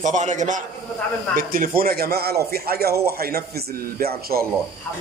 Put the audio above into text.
طبعا يا جماعة بالتليفون يا جماعة لو في حاجة هو هينفذ البيع ان شاء الله.